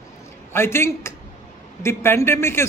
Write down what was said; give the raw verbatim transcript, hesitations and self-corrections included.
I think the pandemic has